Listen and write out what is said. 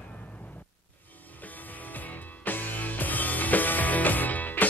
(no speech)